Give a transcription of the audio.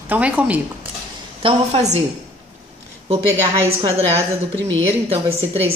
Então vem comigo. Então vou fazer. Vou pegar a raiz quadrada do primeiro, então vai ser 3